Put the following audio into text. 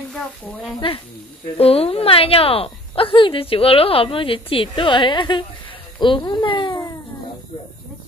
Ú mà nhỏ. Thì chỉ có lúc họ mà chỉ tuổi. Ú mà.